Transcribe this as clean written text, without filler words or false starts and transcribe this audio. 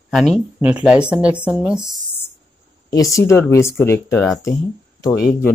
यानी neutralisation reaction में acid और बेस के रिएक्टर आते हैं, तो एक जो